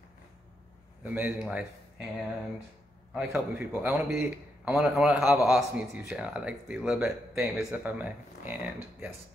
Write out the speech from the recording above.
Amazing life, and I like helping people. I want to have an awesome YouTube channel. I like to be a little bit famous if I may, and yes.